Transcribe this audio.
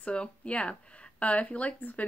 So yeah, if you like this video,